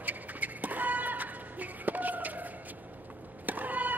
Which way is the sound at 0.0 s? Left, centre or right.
Right.